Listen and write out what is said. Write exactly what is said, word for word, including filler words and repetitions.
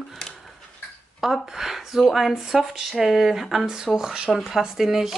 Ob so ein Softshell-Anzug schon passt, den ich